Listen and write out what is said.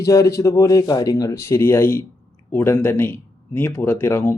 വിചാരിച്ചതുപോലെ കാര്യങ്ങൾ ശരിയായി. ഉടൻ തന്നെ നീ പുറത്തിറങ്ങും.